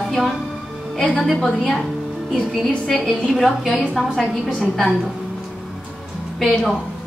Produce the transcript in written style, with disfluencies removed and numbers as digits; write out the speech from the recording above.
Es donde podría inscribirse el libro que hoy estamos aquí presentando. Pero,